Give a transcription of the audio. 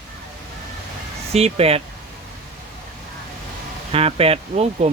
48 58 วงกลม